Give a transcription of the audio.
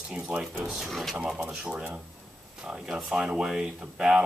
Teams like this, you're going to come up on the short end. You got to find a way to battle.